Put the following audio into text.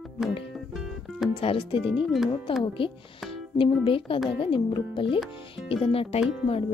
ನೋಡಿ, ನಾನು ಸಾರಿಸ್ತಿದ್ದೀನಿ, ನೀವು ನೋಡ್ತಾ ಹೋಗಿ. ನಿಮಗೆ ಬೇಕಾದಾಗ ನಿಮ್ಮ ಗ್ರೂಪಲ್ಲಿ ಇದನ್ನು ಟೈಪ್ ಮಾಡಿಬಿಟ್ಟು.